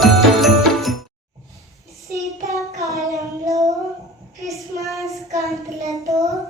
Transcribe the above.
శీతాకాలంలో క్రిస్మస్ కాంతులతో.